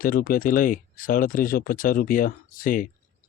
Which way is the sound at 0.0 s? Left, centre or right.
Left.